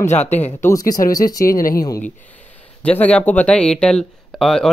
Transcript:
हम जाते हैं तो उसकी सर्विसेज चेंज नहीं होंगी। जैसा कि आपको पता है एयरटेल और।